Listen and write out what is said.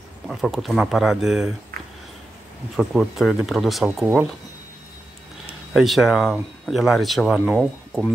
A făcut un aparat de făcut de produs alcool. Aici el are ceva nou, cum.